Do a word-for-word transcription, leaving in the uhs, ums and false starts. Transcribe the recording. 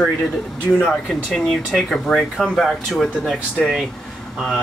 Do not continue. Take a break. Come back to it the next day. Uh,